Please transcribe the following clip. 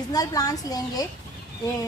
Seasonal plants लेंगे। ये।